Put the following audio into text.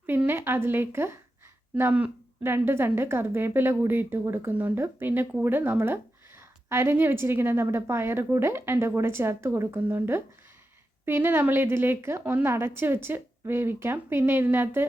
പിന്നെ അതിലേക്ക് 2 തണ്ട് കറിവേപ്പില കൂടി ഇട്ട് കൊടുക്കുന്നുണ്ട്. പിന്നെ കൂടെ നമ്മൾ അരിഞ്ഞ് വെച്ചിരിക്കുന്ന നമ്മുടെ പയർ കൂടെ അതിന്റെ കൂടെ ചേർത്ത് കൊടുക്കുന്നുണ്ട്. പിന്നെ നമ്മൾ ഇതിലേക്ക് ഒന്ന് അടച്ച് വെച്ച് വേവിക്കാം. പിന്നെ ഇതിനകത്ത്